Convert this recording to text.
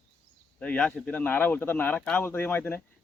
तर या शेतीला नारा बोलतात. तर नारा का बोलतात हे माहिती नाही.